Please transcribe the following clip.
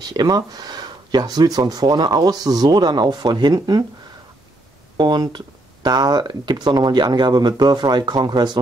Immer. Ja, so sieht es von vorne aus, so dann auch von hinten. Und da gibt es auch nochmal die Angabe mit Birthright, Conquest.